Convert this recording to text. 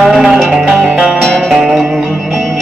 (no speech)